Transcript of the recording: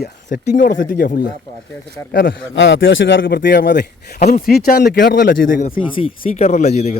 സെറ്റിങ്ങോടെ സെറ്റിങ്ങാ full. അത്യാവശ്യക്കാർക്ക് പ്രത്യേകം. അതെ, അതും സി ചാനൽ കേഡറല്ല ചെയ്തേക്കുന്നത്, സി കേഡറല്ല ചെയ്തേക്കുന്നത്.